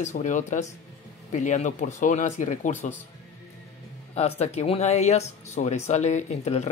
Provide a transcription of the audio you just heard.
Sobre otras, peleando por zonas y recursos, hasta que una de ellas sobresale entre el